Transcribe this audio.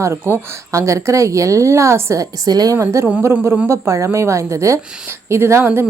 இருக்கும். அங்கே இருக்கிற எல்லா சிலையும் வந்து ரொம்ப ரொம்ப ரொம்ப பழமை வாய்ந்தது. இதுதான் வந்து.